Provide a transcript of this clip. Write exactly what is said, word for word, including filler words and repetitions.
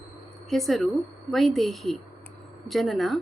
ಹೆಸರು ವೈದೇಹಿ. ಜನನ.